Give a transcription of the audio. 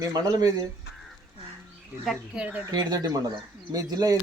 మీ మండలం ఏది? కేడిదొడ్డి మండలం. మీ జిల్లా ఏది?